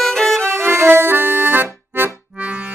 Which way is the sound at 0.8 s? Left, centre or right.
Right.